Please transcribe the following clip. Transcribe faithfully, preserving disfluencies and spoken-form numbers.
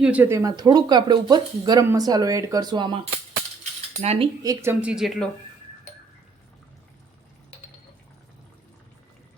ગયું છે, તેમાં થોડુંક આપણે ઉપર ગરમ મસાલો એડ કરશું આમાં, નાની એક ચમચી જેટલો.